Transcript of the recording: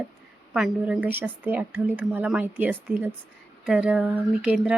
पांडुरंग शास्त्री आठवले तुम्हाला माहिती असतीलच. तर मी केंद्र.